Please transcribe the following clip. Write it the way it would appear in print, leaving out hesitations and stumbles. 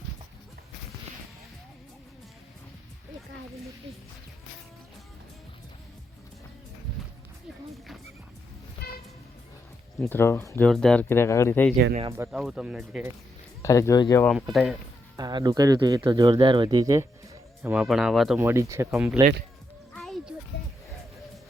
મિત્રો, જોરદાર ક્રેક આગળ થઈ છે અને આ બતાવું તમને, જે ખાલી જોઈ જવા માટે આડું કર્યું હતું એ તો જોરદાર વધી છે. એમાં પણ આવા તો મળી જ છે કમ્પ્લીટ.